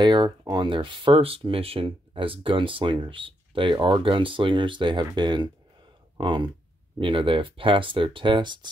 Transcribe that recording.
They are on their first mission as gunslingers. They are gunslingers. They have been, you know, they have passed their tests.